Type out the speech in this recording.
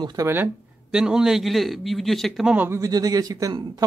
Muhtemelen. Ben onunla ilgili bir video çektim ama bu videoda gerçekten tam